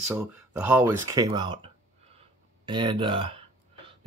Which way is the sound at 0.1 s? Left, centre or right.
Centre.